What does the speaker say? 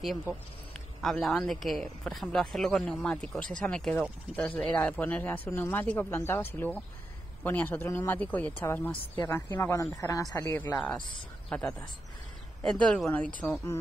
Tiempo hablaban de que, por ejemplo, hacerlo con neumáticos, esa me quedó. Entonces era poner un neumático, plantabas y luego ponías otro neumático y echabas más tierra encima cuando empezaran a salir las patatas. Entonces, bueno, dicho,